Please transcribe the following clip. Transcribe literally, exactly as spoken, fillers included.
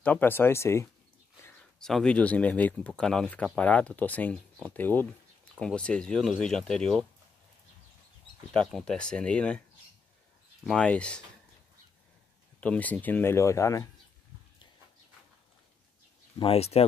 Então, pessoal, é isso aí. Só um videozinho mesmo aí pro canal não ficar parado. Eu tô sem conteúdo, como vocês viram no vídeo anterior, o que tá acontecendo aí, né? Mas eu tô me sentindo melhor já, né? Mas tem